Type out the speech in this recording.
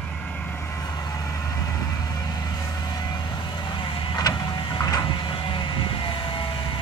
(no speech)